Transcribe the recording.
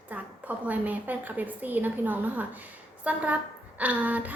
จากพ่อพ่อแม่แฟนคลับ FC นะพี่น้องเนาะค่ะสำหรับ